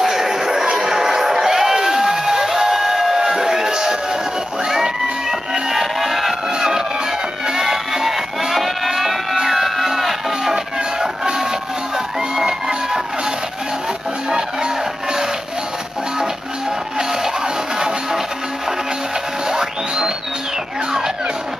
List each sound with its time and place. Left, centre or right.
0.0 s music: centre
3.2 s music: centre
5.5 s music: centre
7.4 s music: centre
8.5 s music: centre
10.5 s music: right
12.4 s music: centre
17.7 s music: right